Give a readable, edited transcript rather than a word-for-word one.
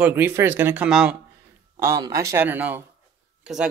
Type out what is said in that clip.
Griefer is gonna come out. Actually, I don't know, because I